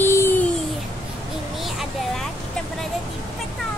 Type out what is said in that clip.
Ini adalah kita berada di Peta.